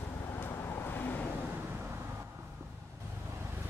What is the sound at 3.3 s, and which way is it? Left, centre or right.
Vehicle, right.